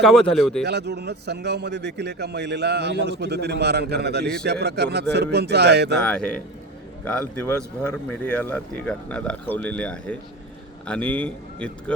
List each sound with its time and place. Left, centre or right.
0.0 s speech: centre
0.6 s a man's voice: right
6.0 s speech: centre